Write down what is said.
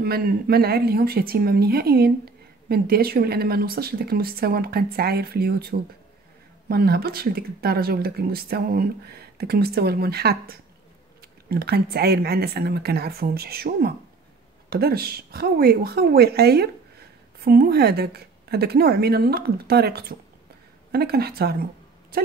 ما نعير ليهمش اهتمام نهائيا، ما نديهاش فيهم، لأن ما نوصلش لذاك المستوى نبقى نتعاير في اليوتيوب، ما نهبطش لديك الدرجة ولذاك المستوى، داك المستوى المنحط، نبقى نتعاير مع الناس أنا ما كنعرفهمش، حشومه، نقدرش. واخا هو يعاير فمو، هذاك نوع من النقد بطريقته، أنا كنحترمه. حتى.